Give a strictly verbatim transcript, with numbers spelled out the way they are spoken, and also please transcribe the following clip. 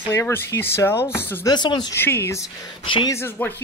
Flavors he sells. So this one's cheese. Cheese is what he